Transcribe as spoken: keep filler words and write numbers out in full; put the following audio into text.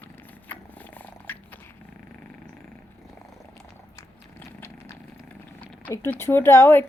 একটু ছোটাও।